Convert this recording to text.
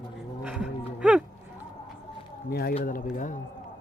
ನೀ ಆಗಿರೋದಲ್ಲ ಬೇಗ.